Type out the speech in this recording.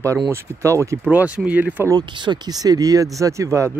Para um hospital aqui próximo e ele falou que isso aqui seria desativado.